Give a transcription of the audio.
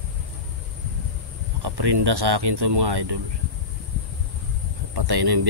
Nakaprinda sa akin to mga idol. Patay na yung